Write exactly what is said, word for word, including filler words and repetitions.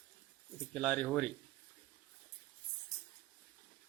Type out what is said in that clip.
ಇದು ಕಿಲಾರಿ ಹೋರಿ.